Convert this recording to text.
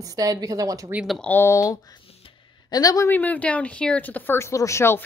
Instead, because I want to read them all. And then when we move down here to the first little shelf